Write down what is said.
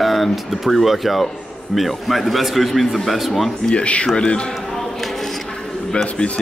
And the pre-workout meal. Mate, the best glutamine's the best one. You get shredded. The best BCAA.